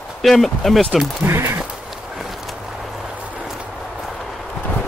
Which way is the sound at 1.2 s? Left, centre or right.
Right.